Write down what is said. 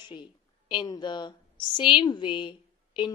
In the same way,